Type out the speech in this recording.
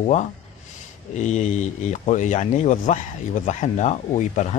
هو يعني يوضح لنا ويبرهن.